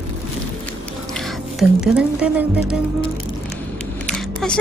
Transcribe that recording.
噔噔噔噔噔噔噔，它是。